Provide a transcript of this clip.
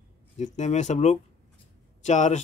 जितने में सब लोग 4।